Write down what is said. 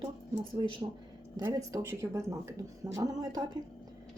У нас вийшло 9 стовпчиків без накиду. На даному етапі.